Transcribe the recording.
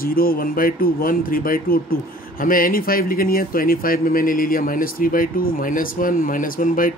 0, 1/2, 1, 3/2, 2। हमें एनी 5 लिखनी है तो एनी 5 में मैंने ले लिया -3/2, -1, -1/2।